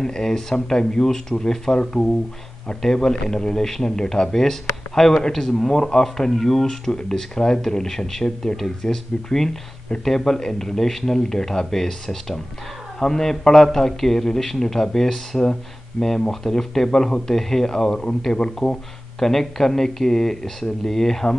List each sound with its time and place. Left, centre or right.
0.0 s speech: centre
2.8 s speech: centre
18.3 s speech: centre